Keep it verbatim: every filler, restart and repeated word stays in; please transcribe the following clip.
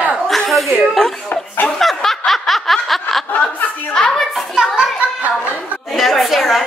Hug it. I would steal it. Helen. And that's Sarah.